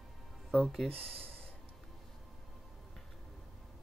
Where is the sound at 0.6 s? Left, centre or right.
Centre.